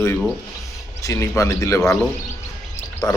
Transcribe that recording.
হইব, চিনি পানি দিলে ভালো। তার।